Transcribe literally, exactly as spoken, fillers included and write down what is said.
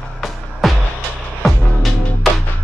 (no speech)